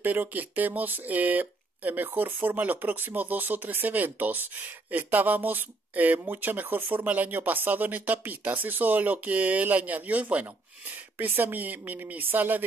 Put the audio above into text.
Espero que estemos en mejor forma en los próximos dos o tres eventos. Estábamos en mucha mejor forma el año pasado en estas pistas. Eso es lo que él añadió y bueno, pese a minimizar la